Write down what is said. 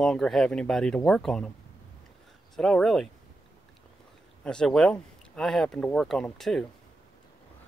Longer have anybody to work on them. I said, oh, really? I said, well, I happen to work on them too.